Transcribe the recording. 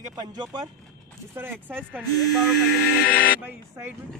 के पंजों पर इस तरह एक्सरसाइज करनी है। एक बार और करके दिखाइए रोशन भाई इस साइड में।